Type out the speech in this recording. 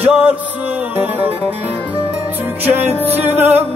Tükettin.